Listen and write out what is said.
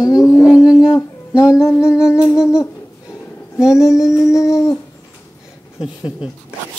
No, no, no, no, no, no, no, no, no, no, no, no.